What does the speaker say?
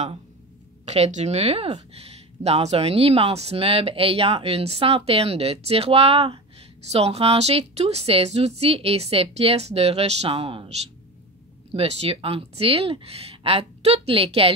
Près du mur, dans un immense meuble ayant une centaine de tiroirs, sont rangés tous ses outils et ses pièces de rechange. Monsieur Anquetil a toutes les qualités.